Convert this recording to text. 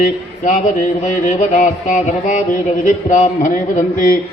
యావదేర్వై దేవతాస్తా సర్వా వేద విధి బ్రాహ్మణే వదంతి.